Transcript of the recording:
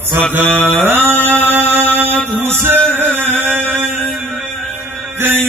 فقط حسین.